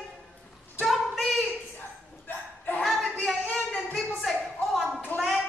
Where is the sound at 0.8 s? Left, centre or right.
Centre.